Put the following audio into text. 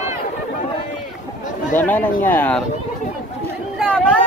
दमे नहीं है यार।